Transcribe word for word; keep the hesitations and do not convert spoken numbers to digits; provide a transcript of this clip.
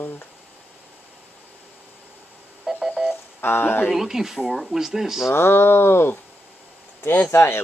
I What we were looking for was this. No. Didn't thought it.